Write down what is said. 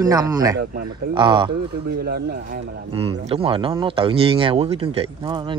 Năm nè. Được mà tứ bia lên ai mà làm. Ừ, đúng rồi, nó tự nhiên nha quý cô chú anh chị, nó.